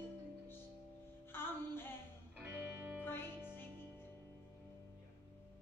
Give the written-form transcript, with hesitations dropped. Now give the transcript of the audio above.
I'm half crazy.